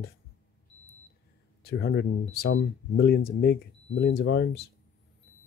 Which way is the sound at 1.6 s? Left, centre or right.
Left.